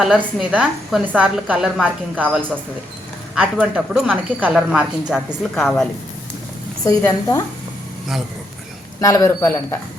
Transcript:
Colours మీద కొన్నిసార్లు colour marking కావాల్సి వస్తుంది. అటువంటప్పుడు మనకి కలర్ మార్కింగ్ చాక్పీసులు కావాలి. సో ఇదంతా 40 రూపాయలు. 40 రూపాయలంట.